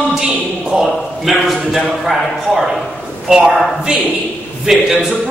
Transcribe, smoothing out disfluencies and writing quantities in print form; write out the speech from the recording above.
Deem, we'll call it members of the Democratic Party, are the victims of